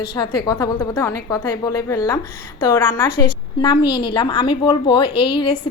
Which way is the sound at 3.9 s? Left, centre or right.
Left.